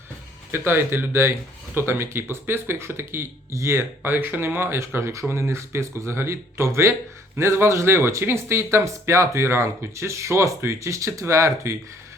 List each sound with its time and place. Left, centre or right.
0.5 s speech: right